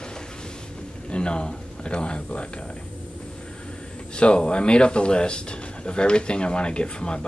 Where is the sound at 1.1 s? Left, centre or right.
Left.